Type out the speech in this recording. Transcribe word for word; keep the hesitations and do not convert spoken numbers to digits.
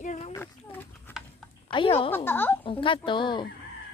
Ayaw. Ongkat to.